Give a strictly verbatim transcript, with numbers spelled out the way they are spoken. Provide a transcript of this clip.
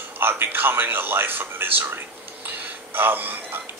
Are becoming a life of misery. Um,